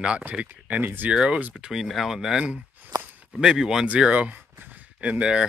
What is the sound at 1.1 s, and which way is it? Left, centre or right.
Speech, centre.